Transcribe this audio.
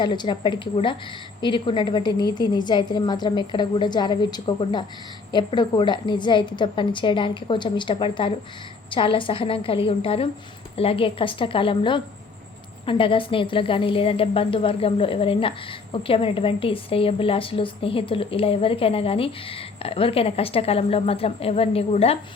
వచ్చినప్పటికీ కూడా వీరికి ఉన్నటువంటి నీతి నిజాయితీని మాత్రం ఎక్కడ కూడా జారవిడ్చుకోకుండా ఎప్పుడు కూడా నిజాయితీతో పనిచేయడానికి కొంచెం ఇష్టపడతారు. చాలా సహనం కలిగి ఉంటారు. అలాగే కష్టకాలంలో అండగా స్నేహితులకు కానీ లేదంటే బంధువర్గంలో ఎవరైనా ముఖ్యమైనటువంటి శ్రేయోభిలాషులు, స్నేహితులు ఇలా ఎవరికైనా కానీ ఎవరికైనా కష్టకాలంలో మాత్రం ఎవరిని కూడా.